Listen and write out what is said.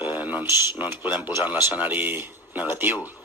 No ens podem posar en l'escenari negatiu.